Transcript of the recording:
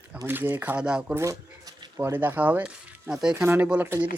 এখন যে খাওয়া দাওয়া করবো, পরে দেখা হবে। না তো এখানে অনেক ব্লগটা যদি।